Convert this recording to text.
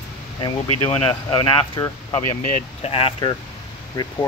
And we'll be doing an after, probably a mid to after report.